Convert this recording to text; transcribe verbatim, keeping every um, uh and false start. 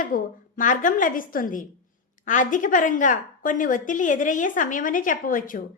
మార్గం లభిస్తుంది. ఆర్థిక పరంగా కొన్ని ఒత్తిళ్లు ఎదురయ్యే సమయమనే చెప్పవచ్చు.